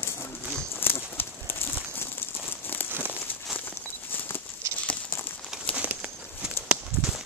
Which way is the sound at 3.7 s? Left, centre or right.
Left.